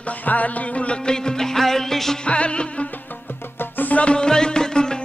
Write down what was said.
حالي ولقيت بحالي شحال صبري.